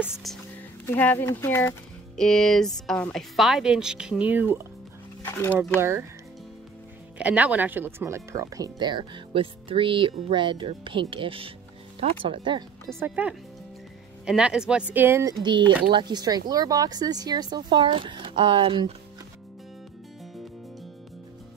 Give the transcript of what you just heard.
We have in here is a 5-inch canoe warbler. And that one actually looks more like pearl paint there with 3 red or pinkish dots on it there, just like that. And that is what's in the Lucky Strike lure box this year so far.